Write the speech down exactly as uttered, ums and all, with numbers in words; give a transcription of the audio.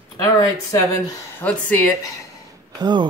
All right, seven. Let's see it. Oh.